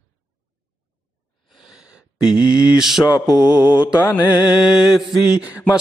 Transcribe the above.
Πίσω από τα νέφη μας.